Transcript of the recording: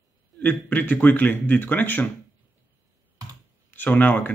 It pretty quickly did connection. So now I can